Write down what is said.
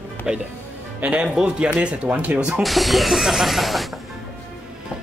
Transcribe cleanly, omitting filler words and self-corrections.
Right there. And then both Dianes have to 1K also. Yes.